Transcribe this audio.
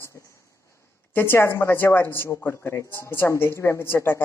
त्याची आज मला ज्वारीची उकड करायची. ह्याच्यामध्ये हिरव्या मिरच्या टाकायच्या.